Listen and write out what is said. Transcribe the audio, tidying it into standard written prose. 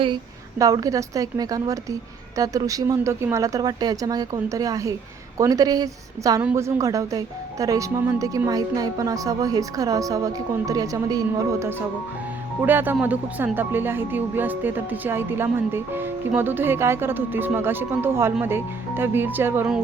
Doubt घेत असतं एकमेकांवरती. त्यात ऋषी म्हणतो की मला तर वाटतं याच्यामागे कोणतरी आहे, कोणीतरी हे जाणून बुजून घडवतंय. तर रेश्मा म्हणते की माहीत नाही, पण असावं, हेच खरं असावं की कोणतरी याच्यामध्ये इन्व्हॉल्व होत असावं. पुढे आता मधू खूप संतापलेली आहे, ती उभी असते. तर तिची आई तिला म्हणते की मधू, तू हे काय करत होतीस? मगाशी पण तू हॉलमध्ये त्या व्हीलचेअरवरून.